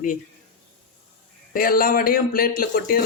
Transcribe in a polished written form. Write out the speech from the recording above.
இப்போ எல்லா வடையும் பிளேட்டில் கொட்டி.